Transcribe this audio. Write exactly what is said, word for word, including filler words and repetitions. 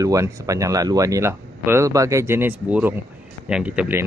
Laluan sepanjang laluan ni lah. Pelbagai jenis burung yang kita boleh.